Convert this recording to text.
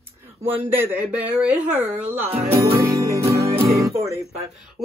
One day they buried her alive. One evening, 1945.